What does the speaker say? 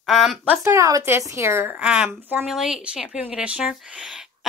Let's start out with this here. Formulate shampoo and conditioner.